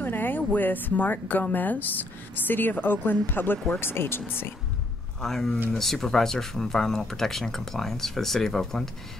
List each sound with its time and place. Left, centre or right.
0.0 s speech: left
5.2 s speech: centre